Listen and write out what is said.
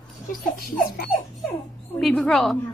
Just a cheese. Baby girl.